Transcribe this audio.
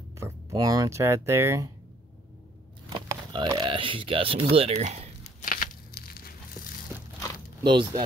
Performance right there. Oh yeah, she's got some glitter. That